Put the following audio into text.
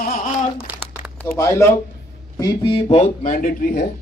तो भाई लोग, पीपीई बहुत मैंडेटरी है।